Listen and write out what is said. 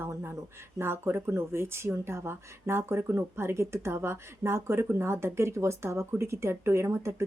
ఉన్నాను. నా కొరకు నువ్వు వేచి ఉంటావా? నా కొరకు నువ్వు పరిగెత్తుతావా? నా కొరకు నా దగ్గరికి వస్తావా? కుడికి తట్టు ఎడమ తట్టు.